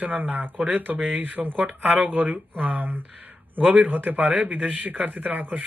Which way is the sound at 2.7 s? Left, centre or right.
Right.